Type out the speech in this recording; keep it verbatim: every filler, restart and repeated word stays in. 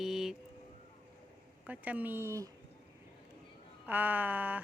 ก ก็จะมี อ่า